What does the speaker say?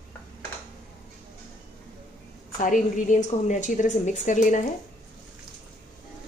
सारे इंग्रेडिएंट्स को हमने अच्छी तरह से मिक्स कर लेना है।